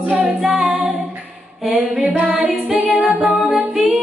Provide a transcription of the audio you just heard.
Where it's at. Everybody's picking up on that feeling.